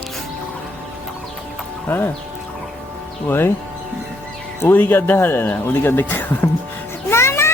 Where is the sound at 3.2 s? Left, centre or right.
Left.